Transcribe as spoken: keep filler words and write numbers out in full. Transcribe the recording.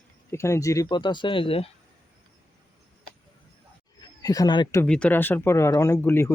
এখানে জিরিপথ আছে, এই যে এখানে আরেকটু ভিতরে আসার পর আর অনেকগুলি।